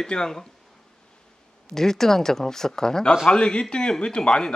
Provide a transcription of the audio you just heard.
1등한 거? 1등한 적은 없을걸? 나 달리기 1등 많이.